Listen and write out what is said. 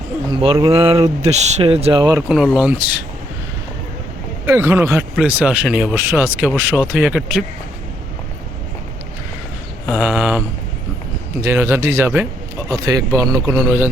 বরগুনার উদ্দেশ্যে যাওয়ার কোনো লঞ্চ এখনও ঘাট প্লেসে আসেনি অবশ্য। আজকে অবশ্য অথই একের ট্রিপ, যে নৌযানটি যাবে অথই এক বা অন্য কোনো নৌযান।